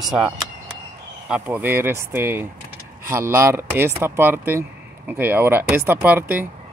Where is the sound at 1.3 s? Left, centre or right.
Centre.